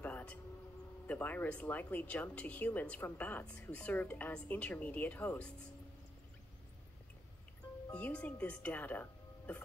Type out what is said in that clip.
Bat. The virus likely jumped to humans from bats who served as intermediate hosts. Using this data, the